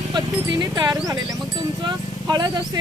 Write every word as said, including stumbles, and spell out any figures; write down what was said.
पद्धतीने तयार झालेलं आहे. मग तुमचं हळद असेल.